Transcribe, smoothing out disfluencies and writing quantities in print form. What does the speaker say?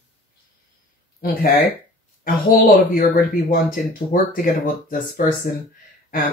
Okay. A whole lot of you are going to be wanting to work together with this person.